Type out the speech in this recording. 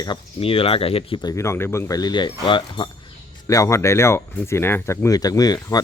ครับมีเวลาก็เฮ็ดคลิปให้พี่น้องได้เบิ่งไปเรื่อยๆว่า แล้วฮอดใดแล้วจังซี่นะจากมือฮอด